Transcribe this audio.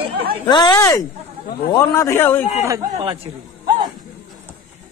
এই বল না দেখে ওই কোথায় পালাচ্ছি রে।